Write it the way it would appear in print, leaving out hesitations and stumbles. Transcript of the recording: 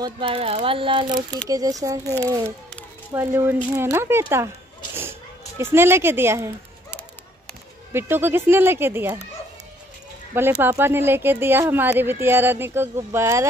बहुत बड़ा वाला लौकी के जैसा है, बलून है ना बेटा। किसने लेके दिया है बिट्टू को? किसने लेके दिया है? बोले पापा ने लेके दिया हमारी बिटिया रानी को गुब्बारा।